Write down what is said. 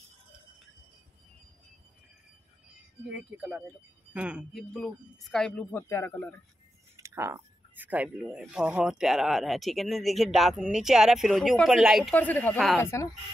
ये एक ही कलर है। ये blue, sky blue बहुत प्यारा कलर है। हाँ, स्काई ब्लू है, बहुत प्यारा आ रहा है, ठीक है ना। देखिए डार्क नीचे आ रहा है फिरोजी, ऊपर लाइट। ऊपर से दिखा दो। हाँ। ना।